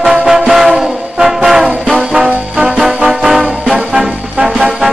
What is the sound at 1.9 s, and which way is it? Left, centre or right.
Trombone, centre.